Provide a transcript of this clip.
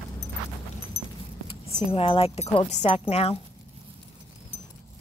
See why I like the cul-de-sac now?